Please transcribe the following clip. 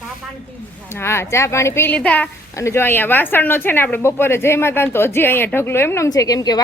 હા, ચા પાણી પી લીધા. અને જો અહીંયા વાસણનો છે ને, આપણે બપોરે જય માતા, તો હજી અહીંયા ઢગલો એમનેમ છે, કેમ કે.